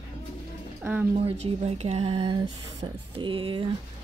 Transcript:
More G by Guess. Let's see.